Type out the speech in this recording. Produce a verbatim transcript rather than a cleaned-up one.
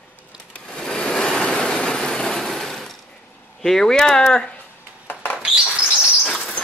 Here we are.